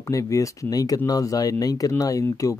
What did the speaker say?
आपने वेस्ट नहीं करना, ज़ाया नहीं करना। इनके ऊपर।